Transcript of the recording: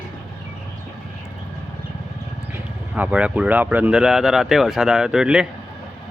આપણે કુલડા આપણે અંદર લાવ્યા હતા રાતે, વરસાદ આવ્યો હતો એટલે.